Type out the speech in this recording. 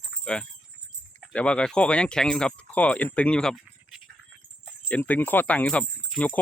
เออ แต่ว่าก็ข้อก็ยังแข็งอยู่ครับ ข้อเอ็นตึงอยู่ครับ เอ็นตึงข้อตั้งอยู่ครับยกข้อ